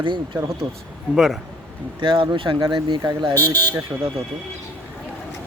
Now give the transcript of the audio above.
उपचार होतोच. त्या अनुषंगाने मी काय केलं, आयुर्वेदिकच्या शोधात होतो.